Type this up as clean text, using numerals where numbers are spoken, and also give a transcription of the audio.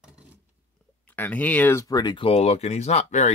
And he is pretty cool looking. He's not very